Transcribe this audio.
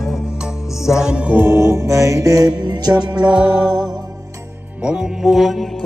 Gian khổ ngày đêm chăm lo, mong muốn.